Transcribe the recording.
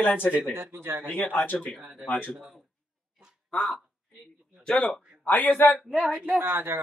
Line से लेते हैं, ठीक है, आ चुके, आ चुके। हाँ चलो आइए सर।